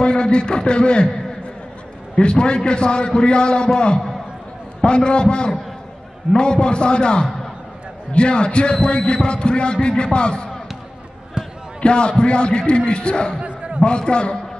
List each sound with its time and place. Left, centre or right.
0.0 s a man's voice: left
2.1 s a man's voice: left
11.4 s basketball bounce: right
11.8 s a man's voice: left
13.4 s a sound: right
13.8 s a man's voice: left